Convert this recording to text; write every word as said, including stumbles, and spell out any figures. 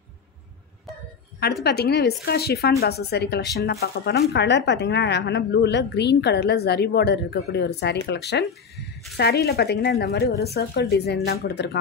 அடுத்து பார்த்தீங்கன்னா விஸ்கா ஷிஃபான் பாச சாரி கலெக்ஷன் தான் பார்க்க போகிறோம். கலர் பார்த்தீங்கன்னா அழகான ப்ளூவில் க்ரீன் கலரில் ஜரி பார்டர் இருக்கக்கூடிய ஒரு சாரீ கலெக்ஷன். சாரியில் பார்த்தீங்கன்னா இந்த மாதிரி ஒரு சர்க்கிள் டிசைன் தான் கொடுத்துருக்காங்க.